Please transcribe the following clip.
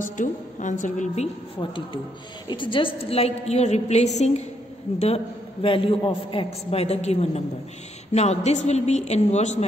2, answer will be 42. It's just like you are replacing the value of x by the given number. Now this will be inverse.